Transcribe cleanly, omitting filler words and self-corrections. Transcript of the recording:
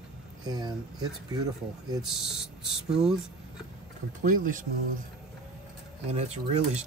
And it's beautiful. It's smooth, completely smooth, and it's really